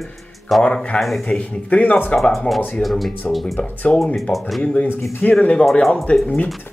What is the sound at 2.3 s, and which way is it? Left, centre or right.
Speech, centre.